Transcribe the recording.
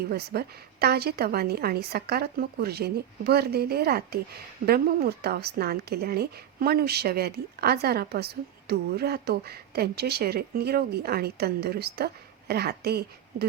दिवसभर ताजेतवाने आणि सकारात्मक ऊर्जेने भरलेले राहते. ब्रह्ममुहूर्तावर स्नान केल्याने मनुष्य व्याधी आजारापासून दूर राहतो. त्यांचे शरीर निरोगी आणि तंदुरुस्त राहते.